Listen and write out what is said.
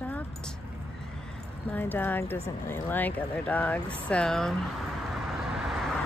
Adopt. My dog doesn't really like other dogs, so.